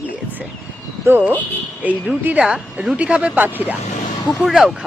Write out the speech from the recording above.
গিয়েছে। তো এই রুটি খাবে পাখিরা, কুকুররাও খাবে।